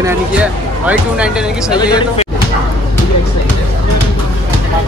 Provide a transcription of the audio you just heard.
9 की है भाई, 299 की सही है ये तो।